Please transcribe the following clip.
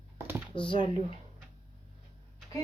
Залю.